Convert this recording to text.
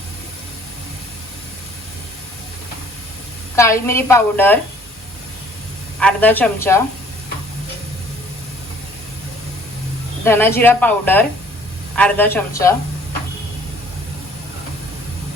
काळी मिरी पावडर अर्धा चमचा, धनाजिरा पावडर अर्धा चमचा.